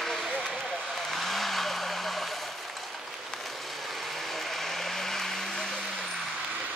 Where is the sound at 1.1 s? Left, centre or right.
Centre.